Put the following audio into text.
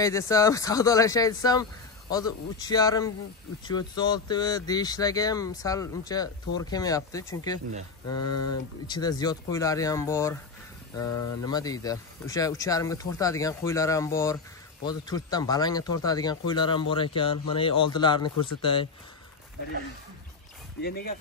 Desam, savdolashay desam, hozir 3,5, 3,36 deyishlarga ham sal uncha to'g'ri kelmayapti, chunki ichida ziyod qo'ylari ham bor. Nima deydi? O'sha 3,5 ga tortadigan qo'ylar ham bor. Hozir 4 dan balanga tortadigan qo'ylar ham bor ekan. Mana oldilarini ko'rsatay. Yeniga.